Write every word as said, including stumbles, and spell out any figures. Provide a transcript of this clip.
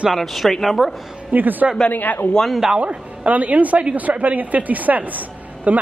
Not a straight number. You can start betting at one dollar, and on the inside, you can start betting at fifty cents. The